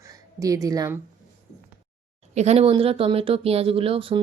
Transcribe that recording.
দিয়ে দিলাম। এখানে বন্ধুরা টমেটো পেঁয়াজগুলো সুন্দর।